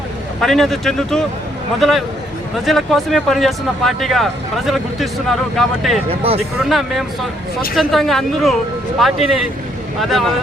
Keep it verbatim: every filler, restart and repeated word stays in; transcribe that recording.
పరిణతి చెందుతూ మొదల ప్రజల కోసమే పనిచేస్తున్న పార్టీగా ప్రజలు గుర్తిస్తున్నారు. కాబట్టి ఇక్కడున్న మేము స్వ- స్వచ్ఛందంగా అందరూ పార్టీని అదే.